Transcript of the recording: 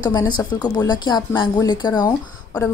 तो मैंने सफल को बोला कि आप मैंगो लेकर आओ और अभी।